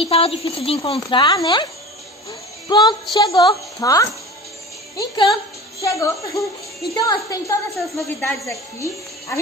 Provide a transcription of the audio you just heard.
Tava difícil de encontrar, né? Pronto, chegou, ó. Encanto, chegou. Então, ó, tem todas essas novidades aqui.